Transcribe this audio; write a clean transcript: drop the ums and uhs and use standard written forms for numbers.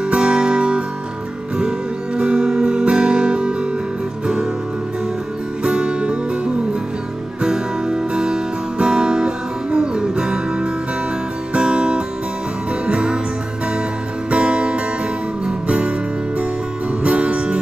Hatimu bukanlah yang mudah. Derasnya.